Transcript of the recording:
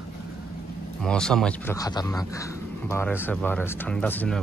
मौसम आज पूरा खतरनाक, बारिश है बारिश, ठंडा सीजन में।